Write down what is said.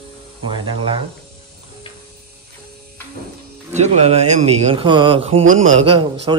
Ngoài đang láng. Trước là em Mỹ còn không muốn mở cơ, sau.